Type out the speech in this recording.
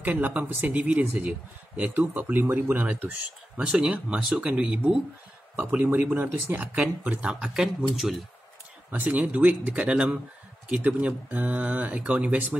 8% dividen saja, iaitu 45,600. Maksudnya masukkan duit ibu, 45,600 ni akan muncul. Maksudnya duit dekat dalam kita punya account investment.